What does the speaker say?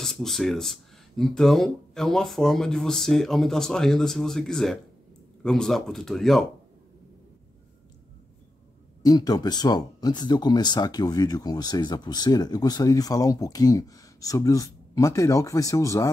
Essas pulseiras. Então, é uma forma de você aumentar sua renda se você quiser. Vamos lá para o tutorial? Então, pessoal, antes de eu começar aqui o vídeo com vocês da pulseira, eu gostaria de falar um pouquinho sobre o material que vai ser usado.